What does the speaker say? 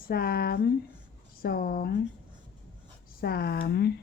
3 2 3